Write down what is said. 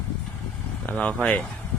แล้วเราค่อย